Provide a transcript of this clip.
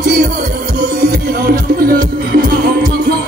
ที่เรายังไม่เลิกมาออกมาค